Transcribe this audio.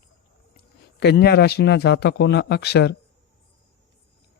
કન્યા રાશિના જાતકોના અક્ષર.